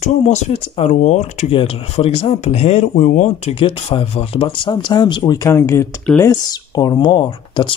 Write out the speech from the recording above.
Two MOSFETs are work together. For example, here we want to get 5 volt, but sometimes we can get less or more. That's